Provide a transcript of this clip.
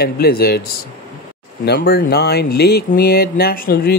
And blizzards. Number 9. Lake Mead National.